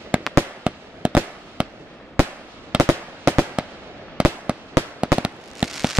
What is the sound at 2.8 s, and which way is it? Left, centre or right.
Fireworks, right.